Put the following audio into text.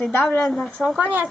Dobra, na sam koniec.